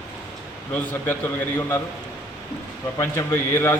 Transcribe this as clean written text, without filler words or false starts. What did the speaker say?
రోజు సభ్యత్వాలు కలిగి ఉన్నారు. ప్రపంచంలో ఏ రాజ